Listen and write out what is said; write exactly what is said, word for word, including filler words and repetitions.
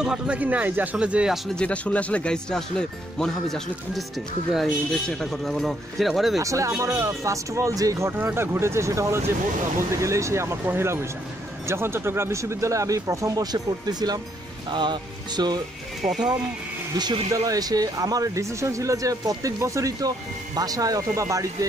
ঘটনা কি নাই যে আসলে যে আসলে যেটা শুনলে আসলে গাইজটা আসলে মনে হবে যে আসলে ইন্টারেস্টিং, খুব ইন্টারেস্টিং একটা ঘটনা কোনো যেটা হোয়াটএভার। আসলে আমার first of all যে ঘটনাটা ঘটেছে সেটা হলো যে বলতে গেলেই সে আমার পহেলা বৈশাখ, যখন চট্টগ্রাম বিশ্ববিদ্যালয়ে আমি প্রথম বর্ষে পড়তেছিলাম, সো প্রথম বিশ্ববিদ্যালয়ে এসে আমার ডিসিশন ছিল যে প্রত্যেক বছরই তো বাসায় অথবা বাড়িতে।